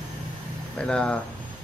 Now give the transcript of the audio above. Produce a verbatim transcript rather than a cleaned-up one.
Vậy là.